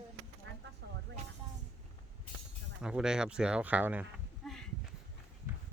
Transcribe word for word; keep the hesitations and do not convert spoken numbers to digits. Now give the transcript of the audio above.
ร้านป้าซอด้วยค่ะ เอาผู้ใดครับเสือขาวๆเนี่ย